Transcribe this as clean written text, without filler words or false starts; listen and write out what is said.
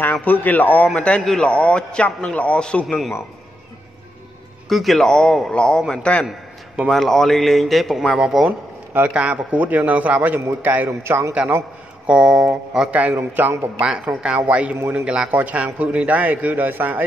ឆាងភឺគេល្អមែនតើគឺល្អចាប់និងល្អស៊ុះនឹងមកគឺគេល្អល្អមែនតើមិនមែនល្អលេងលេងទេពុកម៉ែបងប្អូនការប្រកួតយើងនឹងស្រាប់ហើយជាមួយកែរំចង់កាលនោះក៏កែរំចង់ពិបាកក្នុងការវាយជាមួយនឹងកីឡាករឆាងភឺនេះដែរគឺដោយសារអី។